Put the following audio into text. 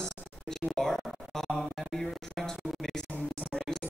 that you are, and we are trying to make some more use of